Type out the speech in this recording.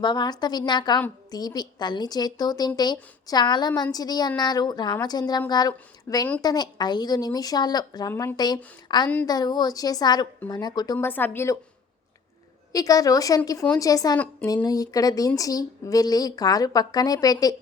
శుభవార్త విన్నాక తీపి తల్లి చేత్తో తింటే చాలా మంచిది అన్నారు రామచంద్రం గారు. వెంటనే 5 నిమిషాల్లో రమ్మంటే అందరూ వచ్చేశారు మన కుటుంబ సభ్యులు. ఇక రోషన్కి ఫోన్ చేశాను, నిన్ను ఇక్కడ దించి వెళ్ళి కారు పక్కనే పెట్టి.